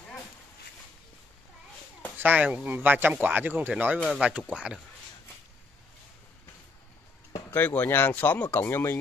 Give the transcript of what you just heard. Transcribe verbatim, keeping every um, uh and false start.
Sai vài trăm quả chứ không thể nói vài chục quả được. Cây của nhà hàng xóm ở cổng nhà mình.